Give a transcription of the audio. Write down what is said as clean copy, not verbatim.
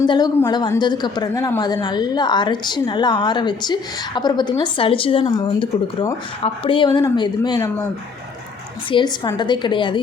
அந்த அளவுக்கு முளை வந்ததுக்கப்புறம் தான் நம்ம அதை நல்லா அரைச்சி நல்லா ஆற வச்சு அப்புறம் பார்த்திங்கன்னா சலிச்சு தான் நம்ம வந்து கொடுக்குறோம். அப்படியே வந்து நம்ம எதுவுமே நம்ம சேல்ஸ் பண்ணுறதே கிடையாது.